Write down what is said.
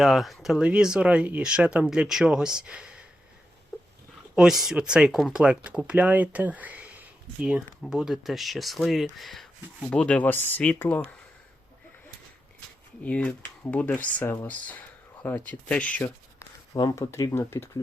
Телевізора і ще там для чогось. Ось оцей комплект купляєте і будете щасливі, буде у вас світло і буде все у вас в хаті. Те, що вам потрібно підключити.